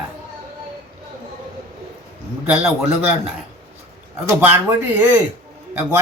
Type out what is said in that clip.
मी त्याला ओळखला नाही. अगं पार्वती, ये. या.